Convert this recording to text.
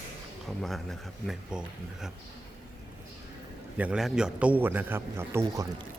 เข้ามานะครับในโบสถ์นะครับ อย่างแรกหยอดตู้ก่อนนะครับ หยอดตู้ก่อน